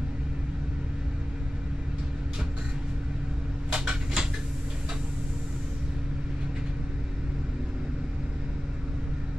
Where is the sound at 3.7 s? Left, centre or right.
Right.